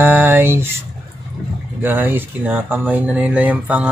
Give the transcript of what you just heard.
Guys, kinakamay na nila yung.